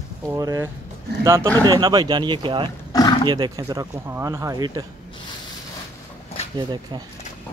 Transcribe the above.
और दांतों में देखना भाईजान ये क्या है, ये देखें ज़रा कुहान हाइट, ये देखें।